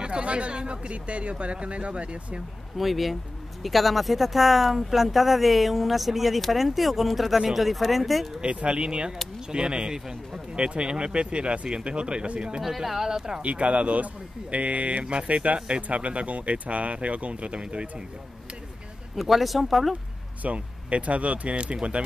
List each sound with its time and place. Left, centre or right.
0.0 s speech: right
2.8 s speech: centre
8.4 s speech: right
12.6 s speech: centre
13.4 s speech: right
19.1 s speech: centre
20.4 s speech: right